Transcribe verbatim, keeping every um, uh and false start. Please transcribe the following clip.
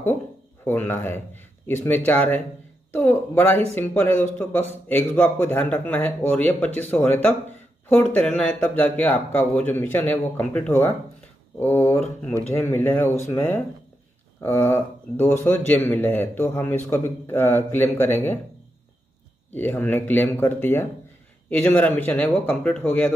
आपको फोड़ना है। इसमें चार है, तो बड़ा ही सिंपल है दोस्तों, बस एक्सबो आपको ध्यान रखना है और ये पच्चीस सौ होने तक फोड़ते रहना है, तब जाके आपका वो जो मिशन है वो कंप्लीट होगा। और मुझे मिले हैं उसमें दो सौ जेम मिले हैं, तो हम इसको भी क्लेम करेंगे। ये हमने क्लेम कर दिया। ये जो मेरा मिशन है वो कंप्लीट हो गया।